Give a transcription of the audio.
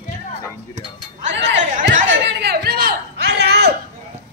Injury ஆகும்.